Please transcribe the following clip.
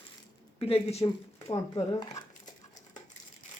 Bilek için bantları.